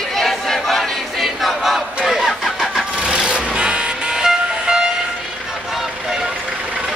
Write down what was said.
Kes see pani sinna pappi?